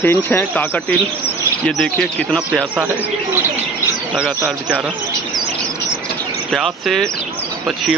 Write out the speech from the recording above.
Finch है, काकाटील, ये देखिए कितना प्यासा है लगातार बेचारा, प्यास से पक्षियों।